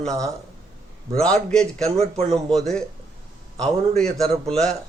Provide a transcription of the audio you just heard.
Broad gauge convert பண்ணும்போது அவனுடைய தரப்பில்.